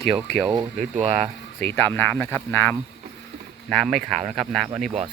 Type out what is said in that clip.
เขียวเขียวหรือตัวสีตามน้ำนะครับ น้ำไม่ขาวนะครับ น้ำอันนี้บ่อ